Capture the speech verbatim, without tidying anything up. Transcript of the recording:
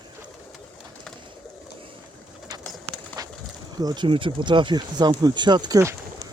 Zobaczymy, czy potrafię zamknąć siatkę.